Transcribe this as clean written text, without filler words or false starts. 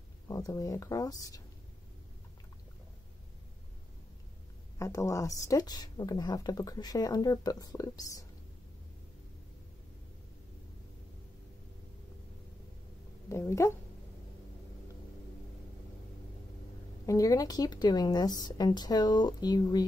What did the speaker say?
All the way across. At the last stitch, we're going to half double crochet under both loops. There we go. And you're going to keep doing this until you